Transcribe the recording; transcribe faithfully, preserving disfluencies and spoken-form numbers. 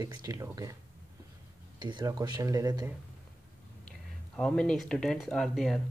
Sixty लोग हैं। तीसरा क्वेश्चन ले लेते हैं। How many students are there?